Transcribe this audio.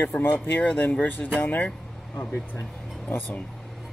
From up here than versus down there? Oh, big time. Awesome.